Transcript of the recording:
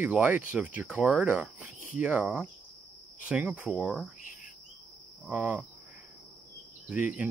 Lights of Jakarta, yeah, Singapore, the